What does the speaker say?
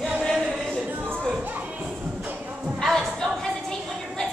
Yeah, pay attention. It's good. Alex, don't hesitate when you're blitzing.